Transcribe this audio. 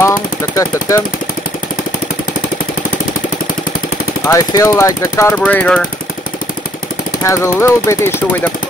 I feel like the carburetor has a little bit issue with the